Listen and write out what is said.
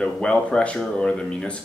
The well pressure or the